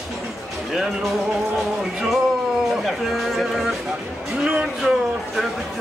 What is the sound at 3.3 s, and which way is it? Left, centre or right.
Music, centre.